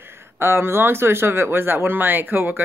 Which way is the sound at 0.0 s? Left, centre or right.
Right.